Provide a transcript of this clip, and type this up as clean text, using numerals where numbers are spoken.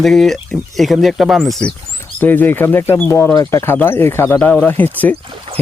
এখান দিয়ে একটা বাঁধছে। তো এই যে এখান দিয়ে একটা বড় একটা খাদা, এই খাদাটা ওরা হিঁচছে।